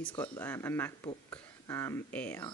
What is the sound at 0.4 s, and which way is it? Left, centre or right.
Speech, centre.